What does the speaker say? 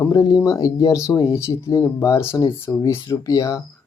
અમરેલીમાં 1180થી લઈને 1226 રૂપિયા.